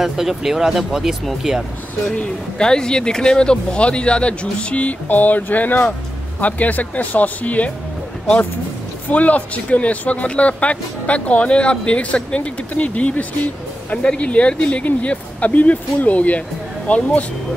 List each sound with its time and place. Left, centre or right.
0.0 s speech: centre
2.0 s speech: centre
5.0 s speech: left
9.1 s speech: left